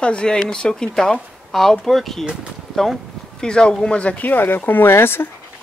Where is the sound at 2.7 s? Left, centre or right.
Centre; by 5.3 s left.